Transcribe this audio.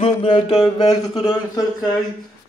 Tut mir welche Größe.